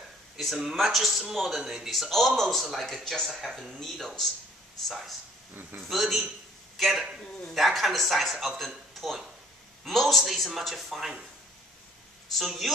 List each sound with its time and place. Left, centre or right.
0.7 s a man's voice: centre
5.5 s a man's voice: right
5.9 s a man's voice: centre
12.4 s a man's voice: centre